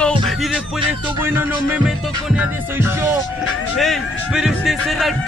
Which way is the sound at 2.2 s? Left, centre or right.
Centre.